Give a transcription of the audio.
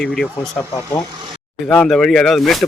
Video முழுசாக பார்ப்போம். இதுதான் அந்த வழி. அதாவது மேட்டு.